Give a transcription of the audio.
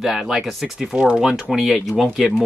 That like a 64 or 128, you won't get more.